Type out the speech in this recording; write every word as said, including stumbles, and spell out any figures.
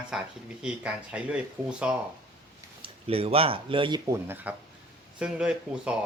สาธิตวิธีการใช้เลื่อยพูซอ หรือว่าเลื่อยญี่ปุ่นนะครับ ซึ่งเลื่อยพูซอ